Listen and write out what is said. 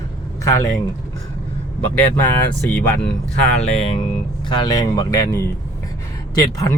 ค่าแรง บักแดดมา4 วันค่าแรงบักแดดนี่7,000